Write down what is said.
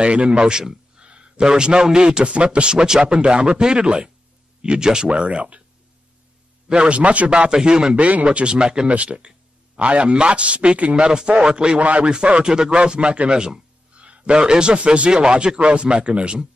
In motion. There is no need to flip the switch up and down repeatedly. You just wear it out. There is much about the human being which is mechanistic. I am not speaking metaphorically when I refer to the growth mechanism. There is a physiologic growth mechanism.